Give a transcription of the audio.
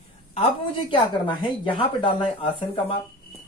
अब मुझे क्या करना है, यहां पे डालना है आसन का माप।